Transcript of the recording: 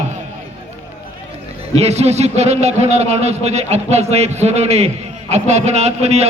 यशस्वी करून दाखवणार माणूस म्हणजे आप्पासाहेब सोनवणे. आप्पा, आपण आतमध्ये या.